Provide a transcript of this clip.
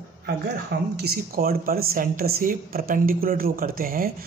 अगर हम किसी कॉर्ड पर सेंटर से परपेंडिकुलर ड्रॉ करते हैं।